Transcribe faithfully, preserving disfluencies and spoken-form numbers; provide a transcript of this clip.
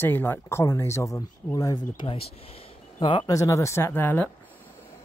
See like colonies of them all over the place. Oh, there's another set there, look.